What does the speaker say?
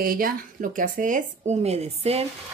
Ella lo que hace es humedecer.